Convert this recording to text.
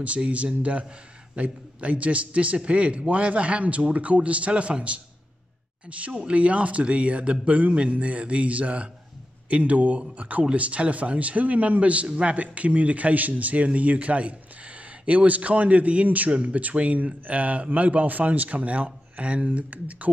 And they just disappeared. Whatever happened to all the cordless telephones? And shortly after the boom in these indoor cordless telephones, who remembers Rabbit Communications here in the UK? It was kind of the interim between mobile phones coming out and